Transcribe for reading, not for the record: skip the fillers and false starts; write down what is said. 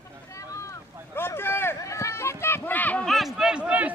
Roke!